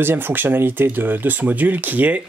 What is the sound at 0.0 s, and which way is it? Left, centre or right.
Speech, right.